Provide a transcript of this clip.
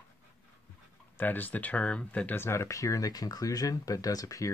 That is the term that does not appear in the conclusion, but does appear